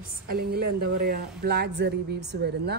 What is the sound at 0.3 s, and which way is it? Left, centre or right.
Speech, right.